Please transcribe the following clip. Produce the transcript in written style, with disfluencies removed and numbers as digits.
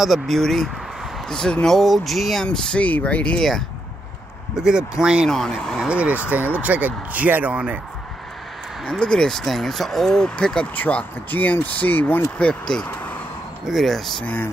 Another beauty. This is an old GMC right here. Look at the plane on it, man. Look at this thing. It looks like a jet on it. And look at this thing. It's an old pickup truck, a GMC 150. Look at this, man.